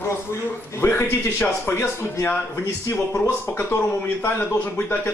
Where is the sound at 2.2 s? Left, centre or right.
Left.